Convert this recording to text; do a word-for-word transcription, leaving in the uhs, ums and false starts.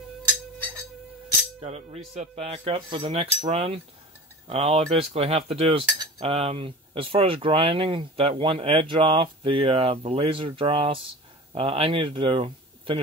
Got it reset back up for the next run. Uh, all I basically have to do is, um, as far as grinding that one edge off, the, uh, the laser dross, uh, I needed to finish.